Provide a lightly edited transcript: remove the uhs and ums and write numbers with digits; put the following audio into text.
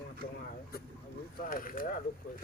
ตรงไหน อายุใต้แล้วลูกเขย